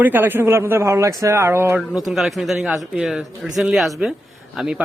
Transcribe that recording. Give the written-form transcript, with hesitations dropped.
কালেকশনগুলো আপনাদের ভালো লাগছে। আরো নতুন কালেকশন ইদানিং রিসেন্টলি আসবে। আমি।